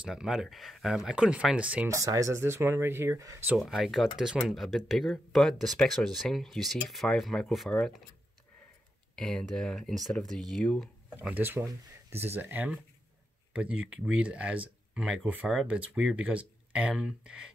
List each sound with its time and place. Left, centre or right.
0.0 s speech: centre
1.9 s speech: right
3.5 s speech: centre
9.1 s speech: centre
11.2 s speech: right